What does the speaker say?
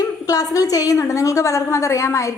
ക്ലാസ്സുകൾ ചെയ്യുന്നുണ്ട്. നിങ്ങൾക്ക് പലർക്കും അതറിയാമായിരിക്കും.